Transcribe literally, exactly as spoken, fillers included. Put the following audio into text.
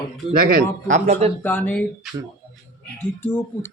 দেখেন। আপনাদের সন্তানের দ্বিতীয় পুত্র।